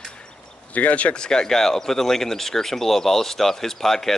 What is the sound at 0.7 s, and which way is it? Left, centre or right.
Speech, left.